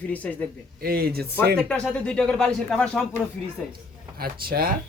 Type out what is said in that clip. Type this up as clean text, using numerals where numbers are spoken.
Free size দেখবে। এই যে সেম। প্রত্যেকটার সাথে দুইটা করে বালিশের কাভার, সম্পূর্ণ ফ্রি সাইজ। আচ্ছা।